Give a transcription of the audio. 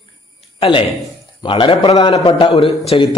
അല്ലേ? വളരെ പ്രധാനപ്പെട്ട ഒരു ചരിത്ര.